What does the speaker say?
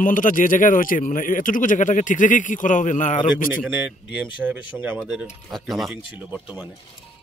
বন্দরটা যে জায়গায় রয়েছে, মানে এতটুকু জায়গাটাকে ঠিক রেখেই কি করা হবে না আরো? দেখুন, এখানে ডিএম সাহেবের সঙ্গে আমাদের একটা মিটিং ছিল বর্তমানে।